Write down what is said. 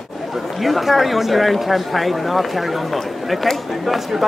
You carry on your own campaign and I'll carry on mine, okay?